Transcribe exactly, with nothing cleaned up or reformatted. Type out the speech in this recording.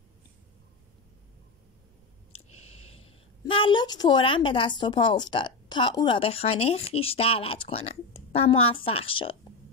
ملاک فوراً به دست و پا افتاد تا او را به خانه خویش دعوت کنند و موفق شد.